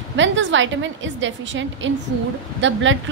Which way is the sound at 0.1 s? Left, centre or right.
Right.